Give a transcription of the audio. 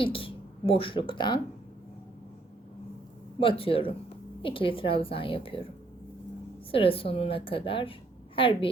İlk boşluktan batıyorum. İkili trabzan yapıyorum. Sıra sonuna kadar her bir